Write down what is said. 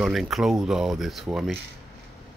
Gonna enclose all this for me.